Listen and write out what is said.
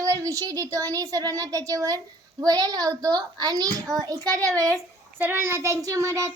विषय देतो आणि सर्वांना त्याच्यावर बोलायला लावतो आणि एखाद्या वेळेस सर्वांना त्यांच्या मनात.